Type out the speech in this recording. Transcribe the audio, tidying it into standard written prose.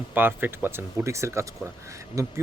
Perfect পাচ্ছেন, বুটিক্সের কাজ করা, একদম।